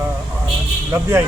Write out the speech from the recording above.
ಲಭ್ಯ.